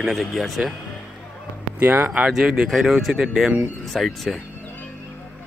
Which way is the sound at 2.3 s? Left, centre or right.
Centre.